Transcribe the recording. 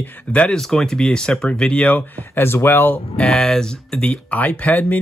That is going to be a separate video, as well as the iPad mini.